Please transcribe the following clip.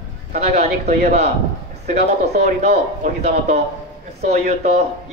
神奈川2区といえば菅元総理のお膝元、そう言うと。